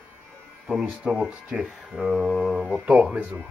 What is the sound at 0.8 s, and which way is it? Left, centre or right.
Speech, centre.